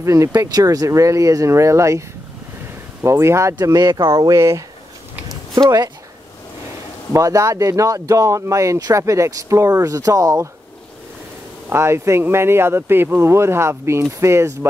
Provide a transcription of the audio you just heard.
In the picture as it really is in real life. But we had to make our way through it. But that did not daunt my intrepid explorers at all. I think many other people would have been fazed by